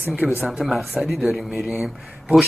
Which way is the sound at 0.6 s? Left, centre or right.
Centre.